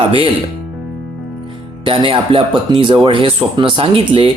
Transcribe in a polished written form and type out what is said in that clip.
लाभेल. त्याने आपल्या पत्नीजवळ हे स्वप्न सांगितले.